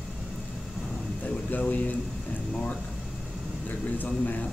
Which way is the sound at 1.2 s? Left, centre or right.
Left.